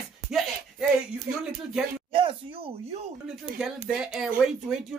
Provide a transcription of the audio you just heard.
Yeah, you little girl. Yes, you little girl there. Wait, you.